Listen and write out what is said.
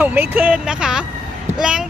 ไม่ขึ้นนะคะ แรง